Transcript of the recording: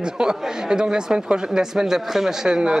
Et donc la semaine d'après, ma chaîne.